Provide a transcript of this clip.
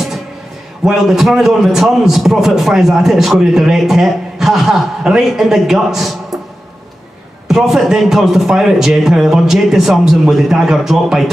While the Pteranodon returns, Prophet fires at it, scoring a direct hit. Haha, right in the guts. Prophet then turns to fire at Jed, however, Jed disarms him with the dagger dropped by